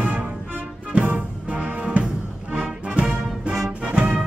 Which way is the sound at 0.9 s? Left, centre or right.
Right.